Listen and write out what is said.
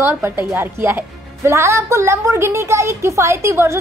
तौर पर तैयार किया है। फिलहाल आपको लैम्बोर्गिनी का ये किफायती वर्जन।